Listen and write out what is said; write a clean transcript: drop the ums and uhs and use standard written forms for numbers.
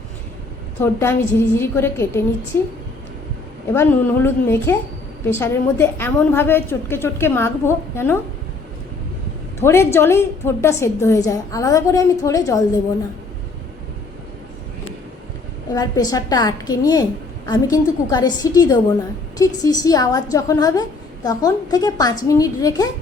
থোড়টা আমি ঝিরিঝিরি করে কেটে নিচ্ছি। এবার নুন হলুদ মেখে প্রেশারের মধ্যে এমনভাবে চটকে চটকে মাখবো যেন থোড়ের জলেই থোড়টা সেদ্ধ হয়ে যায়। আলাদা করে আমি থোড়ে জল দেবো না। এবার প্রেশারটা আটকে নিয়ে আমি কিন্তু কুকারে সিটি দেবো না, ঠিক সিসি আওয়াজ যখন হবে তখন থেকে 5 মিনিট রেখে।